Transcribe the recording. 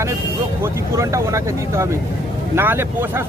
পুরো ক্ষতিপূরণটা ওনাকে দিতে হবে, নাহলে প্রশাসন।